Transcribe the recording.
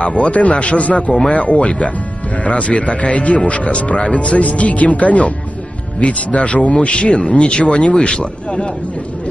А вот и наша знакомая Ольга. Разве такая девушка справится с диким конем? Ведь даже у мужчин ничего не вышло.